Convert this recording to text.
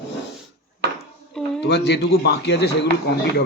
তোমার যেটুকু বাকি আছে সেগুলো কমপ্লিট হবে।